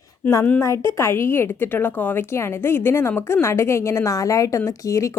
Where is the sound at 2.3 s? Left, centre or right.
Left.